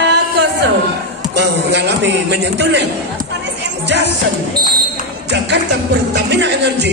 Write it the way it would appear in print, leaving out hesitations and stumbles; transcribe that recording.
0. Mengalami menyentuh net. Jason Jakarta Pertamina Energi.